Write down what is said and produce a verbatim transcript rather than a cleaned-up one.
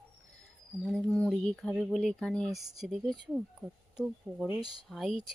আমাদের মুরগি খাবে বলে এখানে এসছে, দেখেছো কত বড় সাইজ।